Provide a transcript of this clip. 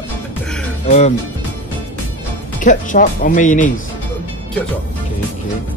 Ketchup or mayonnaise? Ketchup. Okay.